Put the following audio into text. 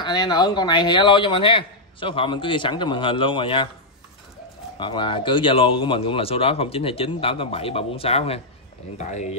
Anh em nào ưng con này thì alo cho mình ha. Số điện thoại mình cứ ghi sẵn trong màn hình luôn rồi nha. Hoặc là cứ Zalo của mình cũng là số đó 0929 887 346 ha. Hiện tại thì